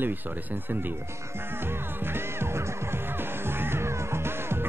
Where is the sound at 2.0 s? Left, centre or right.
Right.